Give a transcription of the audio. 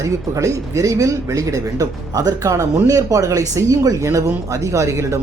அறிவிப்புகளை விரைவில் வெளியிட வேண்டும். அதற்கான முன்னேற்பாடுகளை செய்யுங்கள் எனவும் அதிகாரிகளிடம்